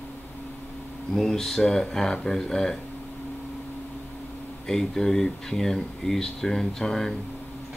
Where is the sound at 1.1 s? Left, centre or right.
Centre.